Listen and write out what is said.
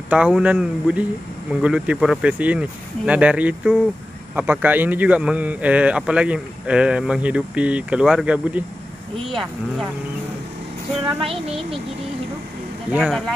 Tahunan Budi menggeluti profesi ini. Iya. Nah, dari itu apakah ini juga apalagi menghidupi keluarga Budi? Iya, iya. Selama ini, ini jadi hidup, tidak ada.